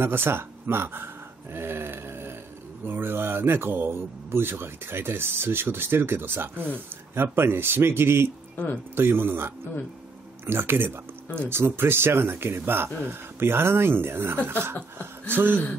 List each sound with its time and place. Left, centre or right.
0.0 s speech: right